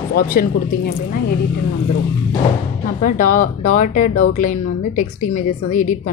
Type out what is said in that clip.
Option கொடுத்தீங்க அப்படின்னா எடிட்டுன்னு வந்துடும். அப்போ டாட்டட் அவுட்லைன் வந்து டெக்ஸ்ட் இமேஜஸ் வந்து எடிட்.